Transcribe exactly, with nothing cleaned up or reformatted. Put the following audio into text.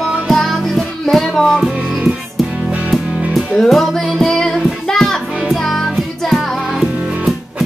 On down to the memories. They're opening the night from time to time.